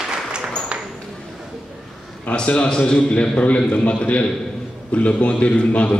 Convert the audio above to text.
À cela s'ajoutent les problèmes de matériel pour le bon déroulement de